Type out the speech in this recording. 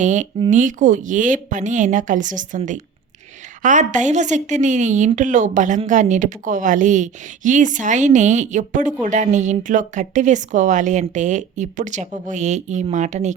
నీకు ఏ పని అయినా కలిసి వస్తుంది. ఆ దైవశక్తిని నీ ఇంటిలో బలంగా నిలుపుకోవాలి. ఈ సాయిని ఎప్పుడు కూడా నీ ఇంట్లో కట్టివేసుకోవాలి అంటే ఇప్పుడు చెప్పబోయే ఈ మాట.